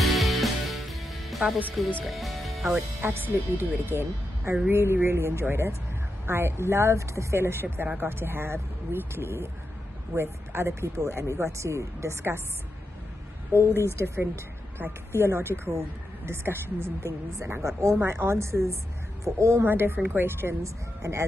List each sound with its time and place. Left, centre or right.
0.0 s music: centre
2.7 s speech: right
13.5 s speech: right
19.6 s speech: right
20.6 s speech: right